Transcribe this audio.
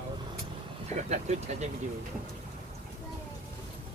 Cacing video.